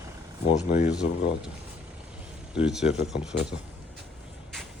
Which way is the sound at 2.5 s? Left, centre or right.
Centre.